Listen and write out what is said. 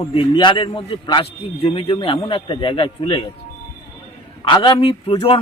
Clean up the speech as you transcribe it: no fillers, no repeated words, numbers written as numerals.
লেয়ারের মধ্যে প্লাস্টিক জমে জমে এমন একটা জায়গায় চলে গেছে, আগামী প্রজন্ম।